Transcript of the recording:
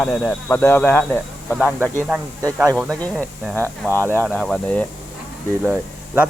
เนี่ยประเดิมเลยฮะเนี่ยมานั่งตะกี้นั่งใกล้ๆผมตะกี้นะฮะมาแล้วนะฮะวันนี้ ดีเลยแล้ว